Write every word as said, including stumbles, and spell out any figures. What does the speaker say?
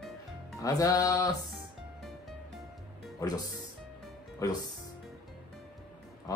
あざーす。ありざっす。ありざっす。